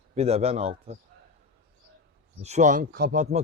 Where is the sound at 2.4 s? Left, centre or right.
Right.